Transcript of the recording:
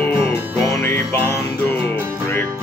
Goni Bandhu.